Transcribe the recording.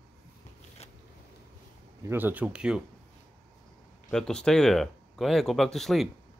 You guys are too cute. Beto, stay there. Go ahead, go back to sleep.